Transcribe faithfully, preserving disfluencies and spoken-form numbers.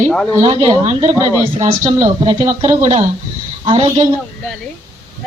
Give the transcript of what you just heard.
అలాగే ఆంధ్రప్రదేశ్ రాష్ట్రంలో ప్రతి ఒక్కరూ కూడా ఆరోగ్యంగా ఉండాలి.